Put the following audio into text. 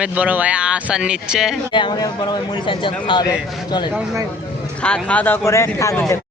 বড় ভাই আসান নিচ্ছে, আমাকে বড় ভাই মুড়ি চানচান খাওয়াবে। চলেন, খাওয়া দাওয়া করে।